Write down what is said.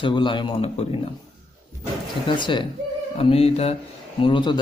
বলে আমি মনে করি না। ঠিক আছে, আমি এটা মূলত।